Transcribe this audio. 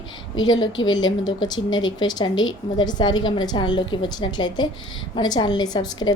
వీడియోలోకి వెళ్ళే ముందు ఒక చిన్న రిక్వెస్ట్ అండి. మొదటిసారిగా మన ఛానల్లోకి వచ్చినట్లయితే మన ఛానల్ని సబ్స్క్రైబ్.